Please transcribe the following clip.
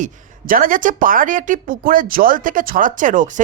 জানা যাচ্ছে পাড়ারই একটি পুকুরের জল থেকে ছড়াচ্ছে রোগ।